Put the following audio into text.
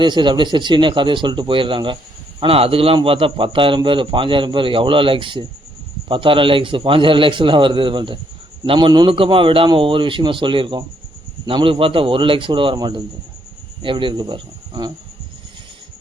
சரி அப்படியே சிரிச்சுன்னே கதையை சொல்லிட்டு போயிடுறாங்க. ஆனால் அதுக்கெல்லாம் பார்த்தா 10,000 பேர், 5,000 பேர், எவ்வளோ லைக்ஸு, 10,000 லைக்ஸு, 5,000 லைக்ஸ்லாம் வருது. இது பண்ணிட்டு நம்ம நுணுக்கமாக விடாமல் ஒவ்வொரு விஷயமா சொல்லியிருக்கோம். நம்மளுக்கு பார்த்தா ஒரு லைக்ஸ் கூட வர மாட்டேங்குது. எப்படி இருக்குது பாருங்க. ஆ.